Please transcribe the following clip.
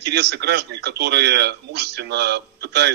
Интересы граждан, которые мужественно пытаются.